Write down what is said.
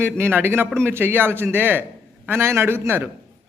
నేను అడిగినప్పుడు మీరు చెయ్యాల్సిందే అని ఆయన అడుగుతున్నారు.